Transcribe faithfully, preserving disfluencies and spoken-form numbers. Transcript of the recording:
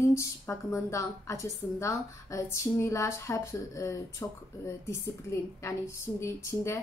Bilinç bakımından açısından e, Çinliler hep e, çok e, disiplin. Yani şimdi Çin'de.